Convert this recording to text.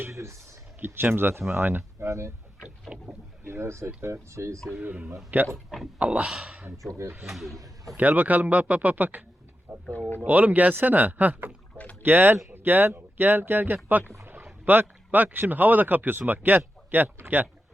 Gideceğim zaten ben, aynen. Yani gidersek de şeyi seviyorum ben. Gel. Allah. Yani çok erken değil. Gel bakalım, bak bak bak bak. Hatta oğlan Oğlum gelsene. Hah. Gel gel gel gel gel. Bak. Bak bak, şimdi havada kapıyorsun bak. Gel gel gel.